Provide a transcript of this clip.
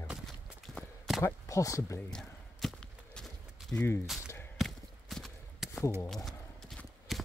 Quite possibly used for